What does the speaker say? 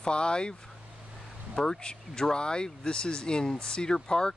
5 Birch Drive. This is in Cedar Park.